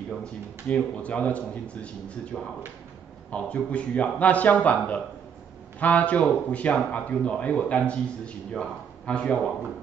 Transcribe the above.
更新，因为我只要再重新执行一次就好了，好，就不需要。那相反的，它就不像 Arduino，哎，我单机执行就好，它需要网络。